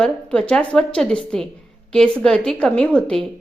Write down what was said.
त्वचा स्वच्छ दिसते, केस गळती कमी होते.